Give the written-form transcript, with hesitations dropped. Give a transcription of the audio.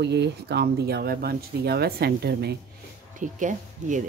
ये काम दिया हुआ है, बंच दिया हुआ है सेंटर में, ठीक है। ये।